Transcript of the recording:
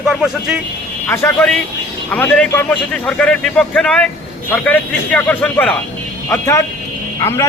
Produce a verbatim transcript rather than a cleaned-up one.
কর্মসূচি। আশা করি আমাদের এই কর্মসূচি সরকারের বিপক্ষে নয়, সরকারের দৃষ্টি আকর্ষণ করা। অর্থাৎ আমরা।